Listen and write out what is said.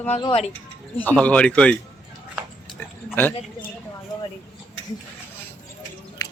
তোমাকে বাড়ি। আমাকে বাড়ি কই? হ্যাঁ। তোমাকে বাড়ি।